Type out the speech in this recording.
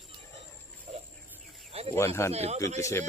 127.